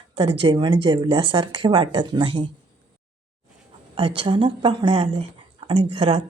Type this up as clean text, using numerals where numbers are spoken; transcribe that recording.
तर जेवण जेवल्यासारखे वाटत नाही. अचानक पाहुणे आले आणि घरात.